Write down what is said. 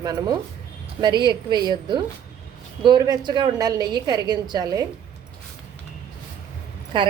మనము మరీ ఎక్కువ వేయొద్దు. గోరువెచ్చగా ఉండాలి, నెయ్యి కరిగించాలి.